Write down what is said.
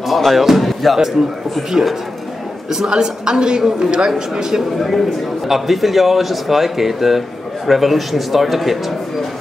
Ah ja. Ja, okkupiert. Das sind alles Anregungen und Gedankenspielchen. Ab wie vielen Jahren ist es freigegeben, der Revolution Starter Kit?